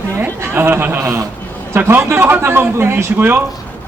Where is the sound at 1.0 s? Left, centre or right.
Right.